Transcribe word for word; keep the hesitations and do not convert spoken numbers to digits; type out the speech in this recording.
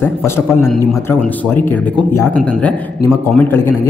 First of all ನಾನು ನಿಮ್ಮ ಹತ್ರ ಒಂದು ಸಾರಿ ಕೇಳಬೇಕು. ಯಾಕಂತಂದರೆ ನಿಮ್ಮ ಕಾಮೆಂಟ್ಗಳಿಗೆ ನನಗೆ.